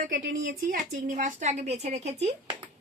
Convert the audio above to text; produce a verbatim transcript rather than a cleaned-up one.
কেটে নিয়েছি, আর চিংড়ি মাছটা আগে বেছে রেখেছি।